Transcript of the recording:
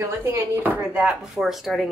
The only thing I need for that before starting